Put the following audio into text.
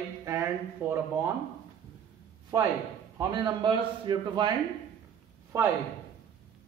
And 4 upon 5. How many numbers you have to find? 5.